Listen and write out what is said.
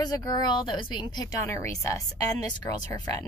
There's a girl that was being picked on at recess, and this girl's her friend.